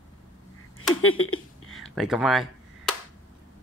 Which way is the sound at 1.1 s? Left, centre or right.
Left.